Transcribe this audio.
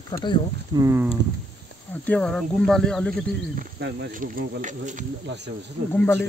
कटै हो। त्यो भएर गुम्बाले अलिकति गुम्बाले।